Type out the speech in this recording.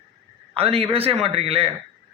அதை நீங்கள் பேசவே மாட்டீங்களே.